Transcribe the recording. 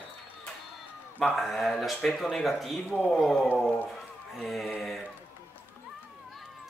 Ma l'aspetto negativo.